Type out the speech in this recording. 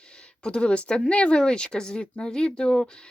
Подивились це невеличке звітне відео.